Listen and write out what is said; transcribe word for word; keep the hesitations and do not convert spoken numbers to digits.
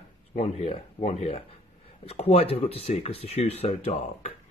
One here, one here. It's quite difficult to see because the shoe's so dark.